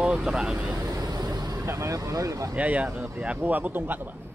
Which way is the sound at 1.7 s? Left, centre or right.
Right.